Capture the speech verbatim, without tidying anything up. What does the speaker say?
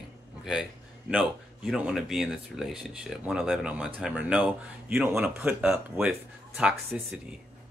Okay? No, you don't wanna be in this relationship. one eleven on my timer. No, you don't wanna put up with toxicity.